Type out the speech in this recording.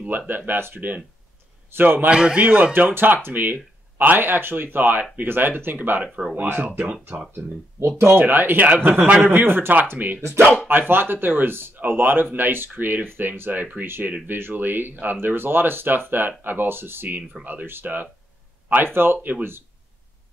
Let that bastard in. So my review of Don't Talk to Me, I actually thought, because I had to think about it for a while. You said don't talk to me. Well, don't. Did I? Yeah, my review for Talk to Me. Just don't! I thought that there was a lot of nice creative things that I appreciated visually. There was a lot of stuff that I've also seen from other stuff. I felt it was